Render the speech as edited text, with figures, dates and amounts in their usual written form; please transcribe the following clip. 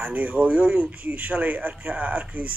Yani hooyooyinkii shalay arkaysa.